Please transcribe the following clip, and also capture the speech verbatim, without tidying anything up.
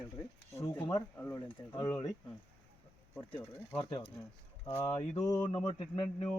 ಹೇಳ್ರಿ. ಶಿವಕುಮಾರ್ ಅಳ್ಳೊಳ್ಳಿ ಅಂತ ಹೇಳಿ. ಅಳ್ಳೋಳಿ. ಬರ್ತೀವ್ರಿ. ಬರ್ತೇವ್ರಿ. ಇದು ನಮ್ಮ ಟ್ರೀಟ್ಮೆಂಟ್ ನೀವು.